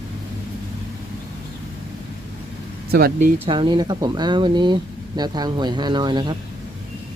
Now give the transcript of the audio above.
สวัสดีเช้านี้นะครับผมวันนี้แนวทางหวยฮานอยนะครับ